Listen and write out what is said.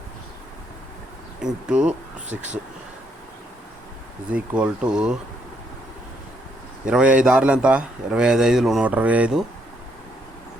Into 6 is equal to 25 ఆరులు ఎంత? 25 ఐదులు 125.